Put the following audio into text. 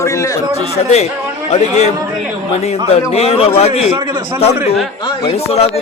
ಪರಿಚಯಿಸದೆ ಅಡುಗೆ ಮನೆಯಿಂದ ನೇರವಾಗಿ ತಂದು ಬಳಸಲಾಗುತ್ತದೆ.